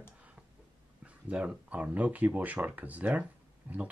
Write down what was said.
There are no keyboard shortcuts there, not